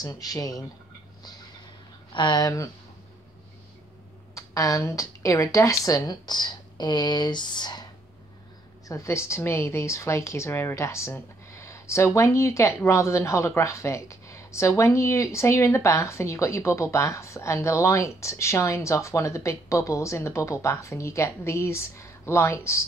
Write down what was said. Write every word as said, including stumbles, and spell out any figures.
Sheen. Um, and iridescent is, so this to me, these flakies are iridescent. So when you get, rather than holographic, so when you say you're in the bath and you've got your bubble bath and the light shines off one of the big bubbles in the bubble bath and you get these lights.